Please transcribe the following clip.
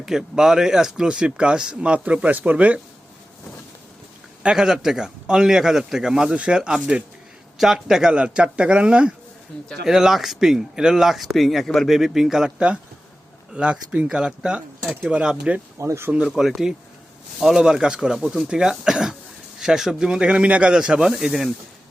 একেবারে এক্সক্লুসিভ কাজ, মাত্র প্রাইস পড়বে 1000 টাকা, অনলি 1000 টাকা। মাদুসের আপডেট, চারটা কালার, চারটা কালার না, এটা লাক্স পিঙ্ক, এটা লাক্স পিঙ্ক, একেবারে বেবি পিঙ্ক কালারটা, লাক্স পিঙ্ক কালারটা একেবারে আপডেট, অনেক সুন্দর quality, all over কাজ করা, প্রথম থেকে শেষ অব্দি মধ্যে। এখানে মিনা কাজ আছে আবার, এই দেখেন।